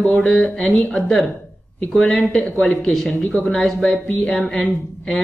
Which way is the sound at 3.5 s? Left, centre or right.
Centre.